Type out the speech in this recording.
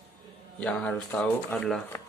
Yang harus tahu adalah.